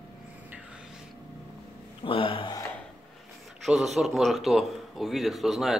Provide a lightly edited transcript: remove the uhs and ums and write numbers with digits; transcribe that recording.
Что за сорт, может кто увидит, кто знает.